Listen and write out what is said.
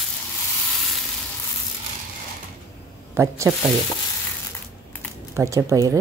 பச்சைப்பயிறு.